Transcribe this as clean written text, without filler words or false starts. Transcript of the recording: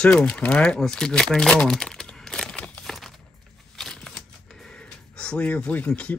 Two. All right, let's keep this thing going. See if we can keep